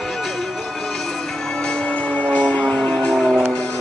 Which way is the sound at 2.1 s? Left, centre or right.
Left.